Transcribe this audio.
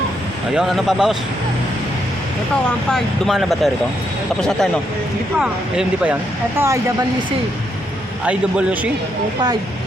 Ayun, ano pa, boss? Ito, 1.5. Dumaan na ba tayo rito? Tapos na tayo, no? Hindi pa. Eh, hindi pa yan. Ito, IWC. IWC? 2.5.